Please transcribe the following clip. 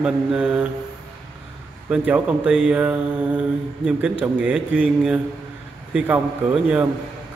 Mình bên chỗ công ty Nhôm Kính Trọng Nghĩa chuyên thi công cửa nhôm.